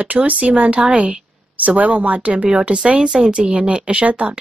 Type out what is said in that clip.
အထူးစီမံထားတဲ့စားပွဲပေါ်မှာတင်ပြီးတော့တစိမ့်စိမ့်ကြည့်ရင်းနဲ့အရက်သောက်။